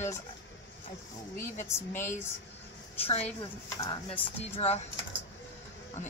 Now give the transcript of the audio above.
Is, I believe it's May's trade with Miss Deidre on the